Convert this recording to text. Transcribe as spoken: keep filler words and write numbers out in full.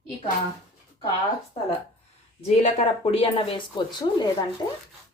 ఇక కాస్త జీలకర్ర పొడి అన్న వేసుకోవచ్చు, లేదంటే.